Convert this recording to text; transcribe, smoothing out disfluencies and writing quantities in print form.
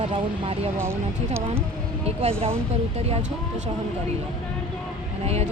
Round મારી આવો, આવું નથી થવાનું. એકવાર ગ્રાઉન્ડ પર ઉતર્યા છો તો સહન કરી લો. અને અહીંયા.